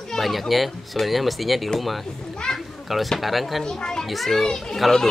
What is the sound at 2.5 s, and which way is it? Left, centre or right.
Children playing, centre.